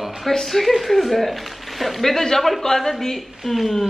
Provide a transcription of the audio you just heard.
Questo che cos'è? Vedo già qualcosa di...